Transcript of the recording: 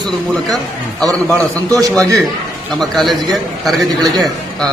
ಮೂಲಕ ಅವರನ್ನು ಬಹಳ ಸಂತೋಷವಾಗಿ ನಮ್ಮ ಕಾಲೇಜಿಗೆ, ತರಗತಿಗಳಿಗೆ.